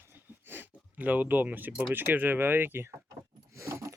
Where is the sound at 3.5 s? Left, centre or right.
Right.